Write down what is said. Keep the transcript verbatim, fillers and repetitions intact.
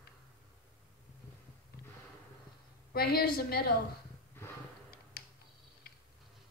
Right here's the middle.